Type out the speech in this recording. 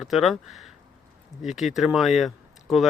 Який тримає колеса.